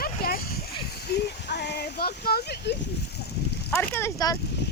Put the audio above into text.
Derken bakkalcı 3 Arkadaşlar.